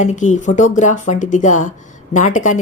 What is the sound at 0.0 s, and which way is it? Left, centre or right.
A woman's voice, left.